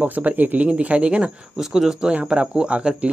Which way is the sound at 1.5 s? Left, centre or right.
Centre.